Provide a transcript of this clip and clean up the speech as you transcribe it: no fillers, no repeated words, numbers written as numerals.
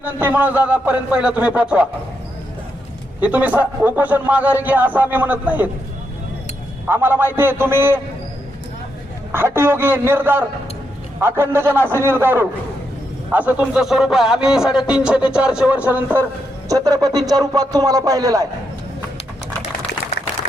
विनंती मनोज दादापर्यंत पहिलं तुम्ही पोचवा की तुम्ही उपोषण माघारी घ्या असं आम्ही म्हणत नाहीत. आम्हाला माहिती आहे तुम्ही हटयोगी, निर्धार, अखंड जनासी निर्धारू असं तुमचं स्वरूप आहे. आम्ही 350 ते 400 वर्षानंतर छत्रपतींच्या रूपात तुम्हाला पाहिलेलं आहे.